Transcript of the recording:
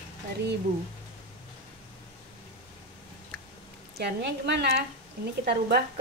Karibu. Caranya gimana? Ini kita rubah.